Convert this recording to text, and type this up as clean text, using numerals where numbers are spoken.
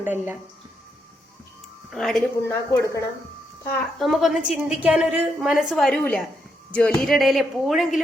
എല്ലാം ആടിന് പുണ്ണാക്ക് കൊടുക്കണം. നമുക്കൊന്ന് ചിന്തിക്കാനൊരു മനസ്സ് വരൂല. ജോലിയുടെ ഇടയിൽ എപ്പോഴെങ്കിലും.